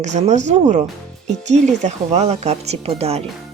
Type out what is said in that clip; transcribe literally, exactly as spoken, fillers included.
За Мазуро. І Тілі заховала капці подалі.